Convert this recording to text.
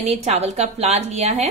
मैंने चावल का फ्लावर लिया है।